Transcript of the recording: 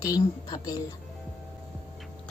Ding papel.